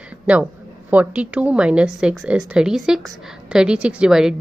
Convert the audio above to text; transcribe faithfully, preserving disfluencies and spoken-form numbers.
Now forty-two minus six is thirty-six. thirty-six divided